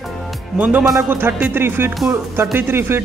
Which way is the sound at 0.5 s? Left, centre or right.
Right.